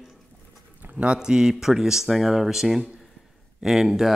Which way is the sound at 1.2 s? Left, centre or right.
Centre.